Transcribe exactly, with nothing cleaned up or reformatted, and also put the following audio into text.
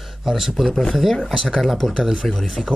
Ahora se puede proceder a sacar la puerta del frigorífico.